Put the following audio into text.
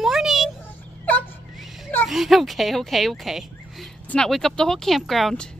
Morning. Okay. Let's not wake up the whole campground.